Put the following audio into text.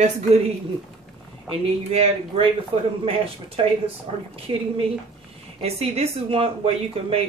That's good eating. And then you add the gravy for the mashed potatoes. Are you kidding me? And see, this is one way you can make.